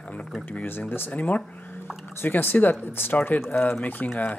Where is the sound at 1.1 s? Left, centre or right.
Left.